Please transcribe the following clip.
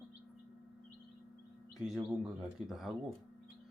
비좁은 것 같기도 하고.